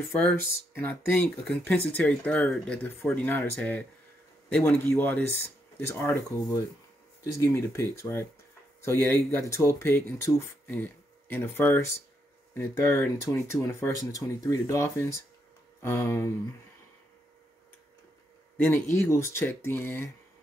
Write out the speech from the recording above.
First, and I think a compensatory third that the 49ers had. They want to give you all this article, but just give me the picks, right? So, yeah, they got the 12th pick and two in the first, and the third, and 22 in the first, and the 23, the Dolphins. Then the Eagles checked in.